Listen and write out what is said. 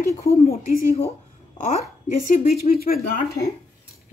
कि खूब मोटी सी हो और जैसे बीच बीच में गांठ है।